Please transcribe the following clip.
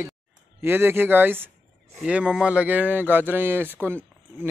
ये देखिए गाइस, ये मम्मा लगे हुए हैं गाजरें, ये इसको।